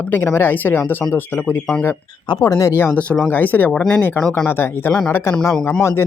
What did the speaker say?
அப்படிங்கிற மாதிரி ஐஸ்வர்யா வந்து சந்தோஷத்தில் குதிப்பாங்க. அப்போ உடனே ரியா வந்து சொல்லுவாங்க, ஐஸ்வர்யா உடனே நீ கனவு காணாத, இதெல்லாம் நடக்கணும்னா உங்கள் அம்மா வந்து